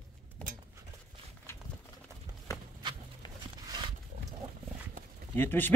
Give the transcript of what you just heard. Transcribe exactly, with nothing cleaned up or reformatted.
Yetmish.